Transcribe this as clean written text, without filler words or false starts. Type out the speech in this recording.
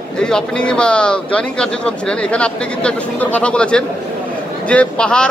এই ওপেনিং বা জয়েনিং কার্যক্রম ছিলেন, এখানে আপনি কিন্তু একটা সুন্দর কথা বলেছেন যে পাহাড়।